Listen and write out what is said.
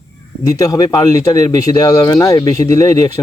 দিতে হবে per litre, এর বেশি দেওয়া যাবে না, এর বেশি দিলে রিয়াকশন।